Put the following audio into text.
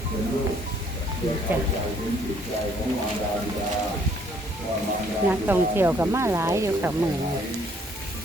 นี่จ้ะ นักท่องเที่ยวก็มาหลายอยู่ค่ะมื้อนี้